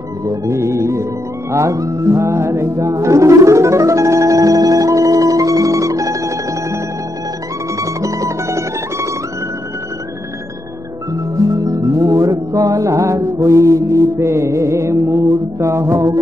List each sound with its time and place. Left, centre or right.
0.3 s music: right
7.8 s music: right
11.6 s music: right